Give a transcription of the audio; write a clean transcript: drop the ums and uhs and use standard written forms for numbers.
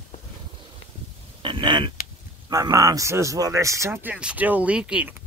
And then my mom says, well, there's something still leaking.